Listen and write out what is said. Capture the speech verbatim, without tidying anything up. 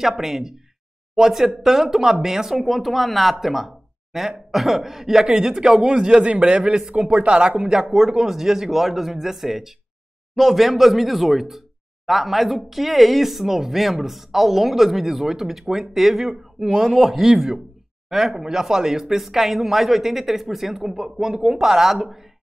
Aprende. Pode ser tanto uma bênção quanto um anátema, né? E acredito que alguns dias em breve ele se comportará como de acordo com os dias de glória de dois mil e dezessete. Novembro de dois mil e dezoito. Tá? Mas o que é isso, novembro? Ao longo de dois mil e dezoito, o Bitcoin teve um ano horrível, né? Como já falei, os preços caindo mais de oitenta e três por cento quando comparado